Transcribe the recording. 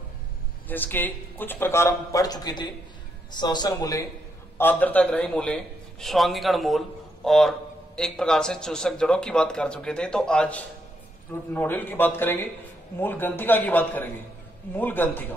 जिसके कुछ प्रकार हम पढ़ चुके थे, श्वसन मूलें, आर्द्रताग्राही मूलें, स्वांगीकरण मूल और एक प्रकार से चूसक जड़ों की बात कर चुके थे। तो आज रूट नोड्यूल की बात करेंगे, मूल ग्रंथिका की बात करेंगे। मूल ग्रंथिका।